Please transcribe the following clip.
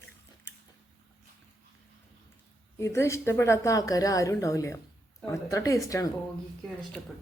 ഇത് ഇഷ്ടപ്പെടാത്ത ആൾക്കാർ ആരും ഉണ്ടാവില്ല, അത്ര ടേസ്റ്റാണ്. ഓഗിക്ക് വരെ ഇഷ്ടപ്പെട്ടു.